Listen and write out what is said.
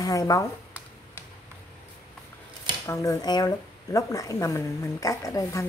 24. Còn đường eo lúc nãy mà mình cắt ở trên thân.